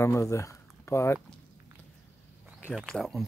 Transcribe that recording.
Of the pot. Kept that one.